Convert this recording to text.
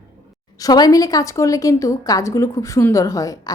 সবাই মিলে কাজ করলে কিন্তু কাজগুলো খুব সুন্দর হয়।